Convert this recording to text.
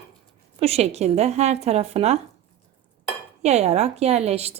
Bu şekilde her tarafına yayarak yerleştir.